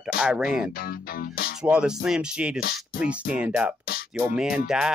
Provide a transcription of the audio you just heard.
to Iran. So all the Slim Shaders, please stand up. The old man died.